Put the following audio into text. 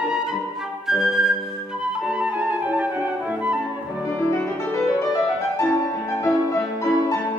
(no speech)